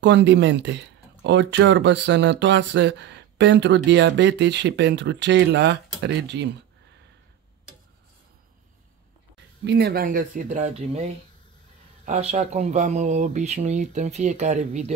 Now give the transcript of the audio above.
Condimente. O ciorbă sănătoasă pentru diabetici și pentru cei la regim. Bine v-am găsit, dragii mei! Așa cum v-am obișnuit în fiecare video.